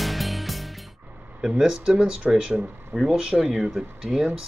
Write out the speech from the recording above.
In this demonstration, we will show you the DMC